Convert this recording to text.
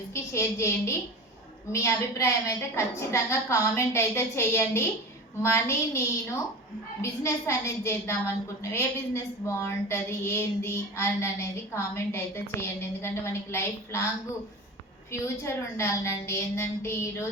Share చేయండి. మీ అభిప్రాయం అయితే ఖచ్చితంగా కామెంట్ అయితే చేయండి. మనీ నేను బిజినెస్ అనేది చేద్దాం అనుకుంటున్నాను, ఏ బిజినెస్ బాగుంటుంది ఏంది అని అనేది కామెంట్ అయితే చేయండి. ఎందుకంటే మనకి life long future ఉండాలండి. ఏంటంటే ఈరోజు.